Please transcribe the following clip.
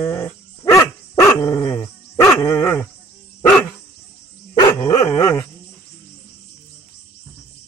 (no speech)